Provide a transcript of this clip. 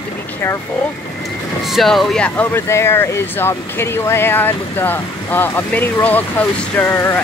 To be careful. So yeah, over there is Kiddieland with a mini roller coaster.